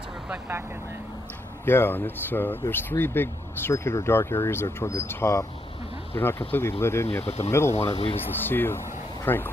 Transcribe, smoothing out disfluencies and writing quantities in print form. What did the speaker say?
To reflect back in it. Yeah, and it's there's three big circular dark areas there toward the top. They're not completely lit in yet, but the middle one, I believe, is the Sea of Tranquility.